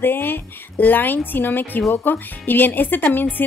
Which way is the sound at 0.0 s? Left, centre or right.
Left.